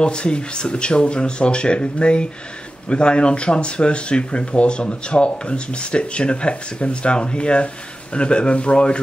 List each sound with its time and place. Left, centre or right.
0.0 s speech: left